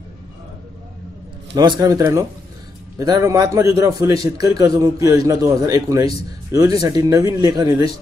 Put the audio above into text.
नमस्कार मित्रांनो, महात्मा ज्योतिराव फुले शेतकरी कर्जमुक्ती योजना 2019 योजनेसाठी नवीन लेखा निर्देश.